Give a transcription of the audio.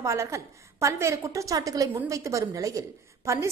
பல்வேறு குற்றச்சாட்டுகளை முன்வைத்து வரும் நிலையில்.